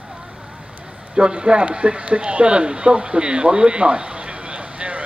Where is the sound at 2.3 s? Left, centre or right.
Right.